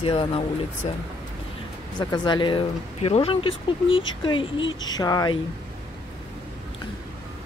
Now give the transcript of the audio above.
На улице. Заказали пироженки с клубничкой и чай.